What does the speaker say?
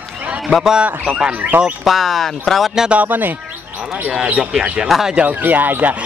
Bapak Topan. Topan. Perawatnya atau apa nih? Alah ya joki aja lah. Ah, joki aja.